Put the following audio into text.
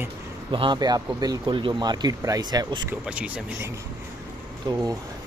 वहाँ पे आपको बिल्कुल जो मार्केट प्राइस है उसके ऊपर चीज़ें मिलेंगी। तो।